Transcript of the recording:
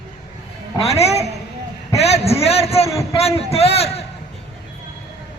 आणि त्या जीआरचं रूपांतर.